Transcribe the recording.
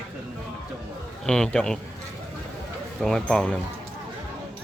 จงไว้ป่องหนึ่ง